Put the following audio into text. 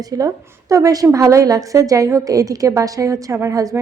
ছিল, তো বেশ ভালোই লাগছে। যাই হোক, এইদিকে বাসায় হচ্ছে আমার হাজব্যান্ড।